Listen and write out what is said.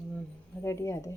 Ready ಆದೆ.